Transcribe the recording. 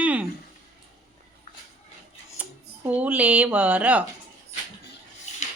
ફુલેવર.